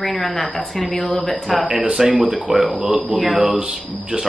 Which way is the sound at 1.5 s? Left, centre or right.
Centre.